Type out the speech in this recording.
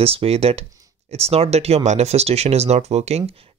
This way that it's not that your manifestation is not working.